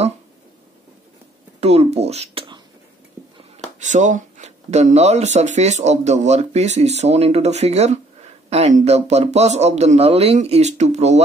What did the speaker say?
Tool post. So the knurled surface of the workpiece is shown into the figure, and the purpose of the knurling is to provide